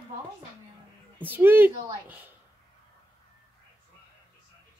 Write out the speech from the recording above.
Balls on the other end. Sweet. Go like.